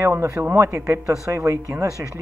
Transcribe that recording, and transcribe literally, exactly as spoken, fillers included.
Nufilmuoti, kaip tasai vaikinas.